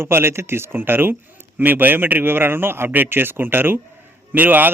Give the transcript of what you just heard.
రూపాయలు అయితే తీసుకుంటారు. మీ బయోమెట్రిక్ వివరాలను అప్డేట్ చేసుకుంటారు. మీరు ఆధార్.